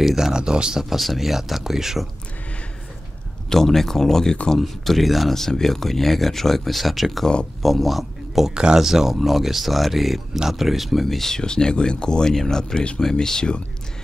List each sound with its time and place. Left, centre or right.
0.1 s speech: centre
0.8 s speech: centre
3.4 s speech: centre
4.6 s speech: centre
5.3 s speech: centre
8.5 s speech: right
8.8 s speech: centre
9.1 s speech: centre
11.3 s speech: left